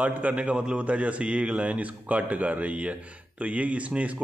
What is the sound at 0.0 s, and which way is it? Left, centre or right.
A man's voice, right.